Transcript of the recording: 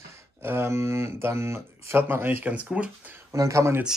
Dann fährt man eigentlich ganz gut. Und dann kann man jetzt